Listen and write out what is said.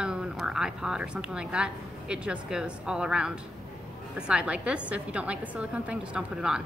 Or iPod or something like that, it just goes all around the side like this. So if you don't like the silicone thing, just don't put it on.